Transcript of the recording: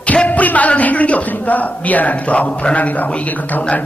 개뿌리 마누라한테 해주는 게 없으니까 미안하기도 하고 불안하기도 하고 이게 그렇다고 날.